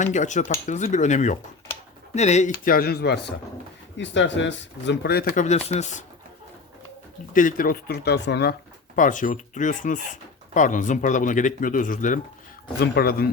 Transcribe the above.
Hangi açıda taktığınızın bir önemi yok. Nereye ihtiyacınız varsa. İsterseniz zımparaya takabilirsiniz. Delikleri oturttuktan sonra parçayı oturtturuyorsunuz. Pardon, zımparada buna gerekmiyordu, özür dilerim. Zımparanın